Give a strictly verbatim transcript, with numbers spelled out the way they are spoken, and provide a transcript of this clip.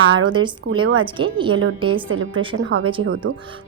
আর ওদের স্কুলেও আজকে yellow day celebration হবে যেহেতু।